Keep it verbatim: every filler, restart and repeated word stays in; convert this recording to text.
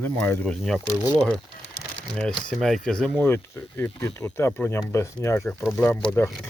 Немає, друзі, ніякої вологи. Е, Сімейки зимують і під утепленням без ніяких проблем, бо дехто.